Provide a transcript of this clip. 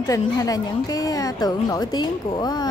Trình hay là những cái tượng nổi tiếng của.